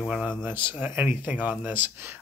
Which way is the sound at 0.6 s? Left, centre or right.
Right.